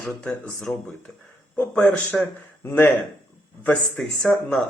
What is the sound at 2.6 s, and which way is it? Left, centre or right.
Speech, left.